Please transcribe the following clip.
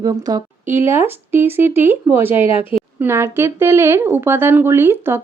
এবং ত্বক ইলাস্টিসিটি বজায় রাখে। নারকেল তেলের উপাদানগুলি ত্বক।